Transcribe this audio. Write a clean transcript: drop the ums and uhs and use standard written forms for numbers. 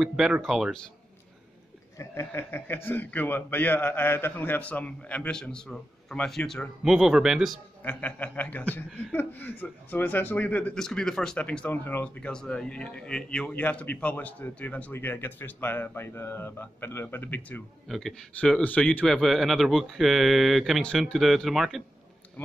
With better colors. Good one. But yeah, I definitely have some ambitions for my future. Move over, Bendis. I got you. So essentially, this could be the first stepping stone, you know, because you have to be published to eventually get fished by the big two. Okay. So you two have another book coming soon to the market?